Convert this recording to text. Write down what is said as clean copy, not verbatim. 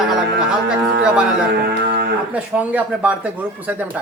টাকা লাগবে না, হালকা কিছু টাকা বানালে আসবেন আপনার সঙ্গে আপনার বাড়িতে গরু পুষাইতে আমি টাকা।